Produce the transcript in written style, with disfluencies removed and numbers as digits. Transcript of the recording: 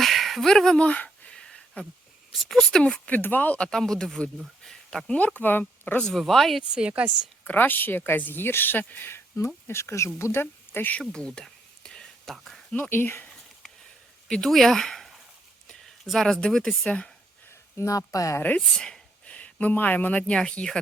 Вирвемо, спустимо в підвал, а там буде видно. Так, морква розвивається, якась краще, якась гірше. Ну, я ж кажу, буде те, що буде. Так, ну і піду я зараз дивитися на перець. Ми маємо на днях їхати.